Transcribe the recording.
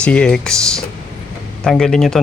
PCX, tanggalin nyo to.